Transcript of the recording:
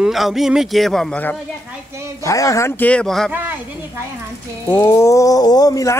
เอามีเจพร้อมบ่ครับ เออ ยายขายเจ ขายอาหารเจบ่ครับ ใช่ ที่นี่ขายอาหารเจ โอ้ โอ้ มีร้า